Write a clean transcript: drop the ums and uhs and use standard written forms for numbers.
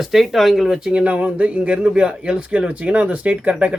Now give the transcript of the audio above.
Straight angle வச்சிங்கன்னா வந்து இங்கேருந்து இப்படி எல் ஸ்கேல் வச்சிங்கன்னா அந்த ஸ்ட்ரெயிட் கரெக்டாக.